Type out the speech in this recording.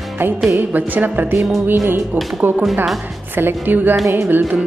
అయితే వచ్చిన ప్రతి మూవీని ఒప్పుకోకుండా సెలెక్టివ్గానే వెళ్తుంది.